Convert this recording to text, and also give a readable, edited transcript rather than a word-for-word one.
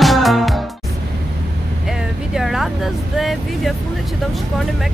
Video e radhës dhe video e fundit që do më shikoni me.